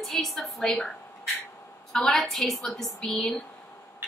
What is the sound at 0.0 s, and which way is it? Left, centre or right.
A woman's voice, centre.